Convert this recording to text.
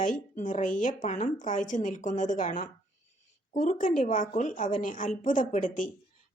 നിറയെ പണം കായ്ച്ചു നിൽക്കുന്നത് കാണാം. കുറുക്കന്റെ വാക്കുകൾ അവനെ അത്ഭുതപ്പെടുത്തി.